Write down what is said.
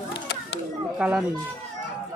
Colouring.